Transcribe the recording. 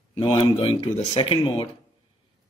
Now I'm going to the second mode.